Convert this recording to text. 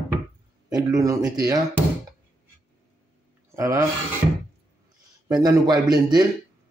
Men dlo nou mete a. Voilà. Mentnan nou pral blende l.